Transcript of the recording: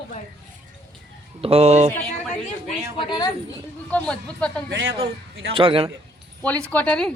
તો મજબૂત પતંગ. ચો ગણા. Police quarter.